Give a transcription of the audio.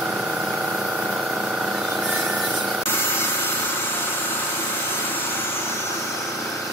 (no speech)